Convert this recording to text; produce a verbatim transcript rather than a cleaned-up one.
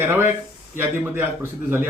तेराव्या यादीमध्ये आज प्रसिद्ध झाली.